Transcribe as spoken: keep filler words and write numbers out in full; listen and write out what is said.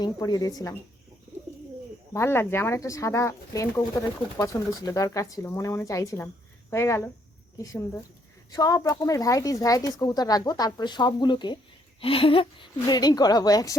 Ring পরিয়ে দিয়েছিলাম। ভাল লাগছে। আমার একটা সাদা প্লেন কবুতরের খুব পছন্দ ছিল, দরকার ছিল, মনে মনে চাইছিলাম, হয়ে গেল। কি সুন্দর। সব রকমের ভ্যারাইটিস ভ্যারাইটিস কবুতর রাখবো, তারপরে সবগুলোকে ব্রিডিং করাবো একসাথে।